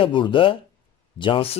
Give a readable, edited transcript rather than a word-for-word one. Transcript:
Burada cansız.